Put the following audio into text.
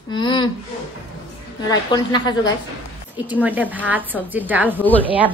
ৰাইকৰ নিচিনা খাইছো গাইছ। ইতিমধ্যে ভাত, চব্জি, ডাল হৈ গ'ল। এয়া।